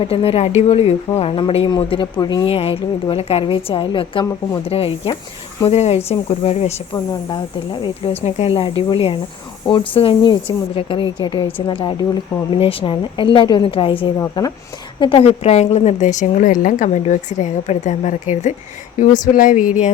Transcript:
പറ്റുന്ന ഒരു അടിപൊളി വിഭവമാണ് നമ്മുടെ ഈ മുതിര. പുഴുങ്ങിയായാലും ഇതുപോലെ കറി വെച്ചായാലും ഒക്കെ നമുക്ക് മുതിര കഴിക്കാം. മുതിര കഴിച്ച് നമുക്ക് ഒരുപാട് വിശപ്പൊന്നും ഉണ്ടാകത്തില്ല. വെയിറ്റ് ലോസിനൊക്കെ നല്ല അടിപൊളിയാണ്. ഓട്സ് കഞ്ഞി വെച്ച് മുതിരക്കറിയൊക്കെ ആയിട്ട് കഴിച്ചാൽ നല്ല അടിപൊളി കോമ്പിനേഷനാണ്. എല്ലാവരും ഒന്ന് ട്രൈ ചെയ്ത് നോക്കണം. എന്നിട്ട് അഭിപ്രായങ്ങളും നിർദ്ദേശങ്ങളും എല്ലാം കമൻറ്റ് ബോക്സിൽ രേഖപ്പെടുത്താൻ മറക്കരുത്. യൂസ്ഫുള്ളായ വീഡിയോ.